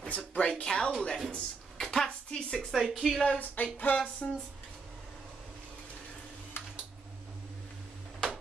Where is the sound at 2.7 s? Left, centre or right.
Centre.